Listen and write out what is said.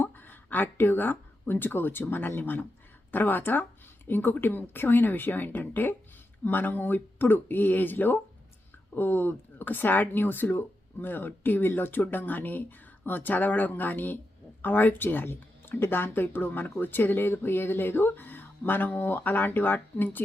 యాక్టివ్గా ఉంచుకోవచ్చు మనల్ని మనం. తర్వాత ఇంకొకటి ముఖ్యమైన విషయం ఏంటంటే, మనము ఇప్పుడు ఈ ఏజ్లో ఒక సాడ్ న్యూస్లు టీవీల్లో చూడడం కానీ చదవడం కానీ అవాయిడ్ చేయాలి. అంటే దాంతో ఇప్పుడు మనకు వచ్చేది లేదు, పోయేది లేదు. మనము అలాంటి వాటి నుంచి.